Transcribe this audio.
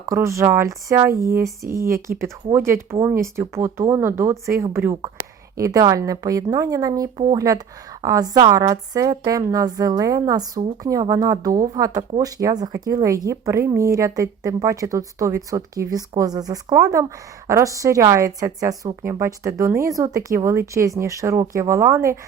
Кружальця є, і які підходять повністю по тону до цих брюк. Ідеальне поєднання, на мій погляд. А Зара — це темна зелена сукня, вона довга, також я захотіла її приміряти. Тим паче тут 100% віскоза за складом. Розширяється ця сукня, бачите, донизу, такі величезні широкі волани.